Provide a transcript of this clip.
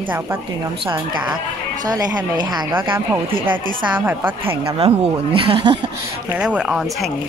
就不斷咁上架，所以你係未行過一間鋪貼呢啲衫係不停咁樣換嘅。佢咧會按程。